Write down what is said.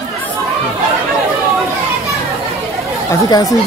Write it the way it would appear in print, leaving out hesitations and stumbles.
As you can see,